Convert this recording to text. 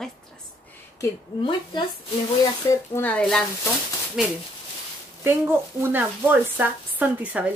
Muestras. Que muestras, les voy a hacer un adelanto. Miren, tengo una bolsa Santa Isabel.